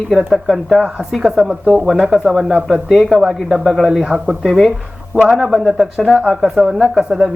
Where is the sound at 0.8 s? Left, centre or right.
Right.